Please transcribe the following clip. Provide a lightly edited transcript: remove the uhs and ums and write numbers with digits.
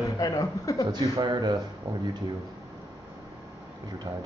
I know. So 2 fire to one of you two. Because you're tied.